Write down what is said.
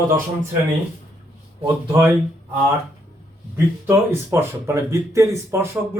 দশম শ্রেণী, অধ্যায় 8, বৃত্ত স্পর্শক, মানে বৃত্তের স্পর্শকগুলি।